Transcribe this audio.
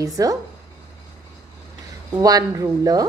One ruler.